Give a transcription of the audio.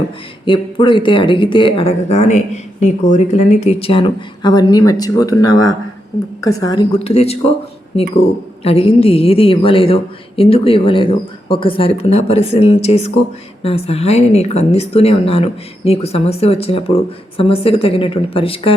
ఎప్పుడైతే అడిగితే అడగగానే నీ కోరికలన్నీ తీర్చాను. అవన్నీ మర్చిపోతున్నావా? ఒక్కసారి గుర్తు తెచ్చుకో. నీకు అడిగింది ఏది ఇవ్వలేదో, ఎందుకు ఇవ్వలేదో ఒక్కసారి పునః పరిశీలన చేసుకో. నా సహాయాన్ని నీకు అందిస్తూనే ఉన్నాను. నీకు సమస్య వచ్చినప్పుడు సమస్యకు తగినటువంటి పరిష్కారం.